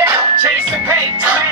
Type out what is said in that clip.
Chasing pain.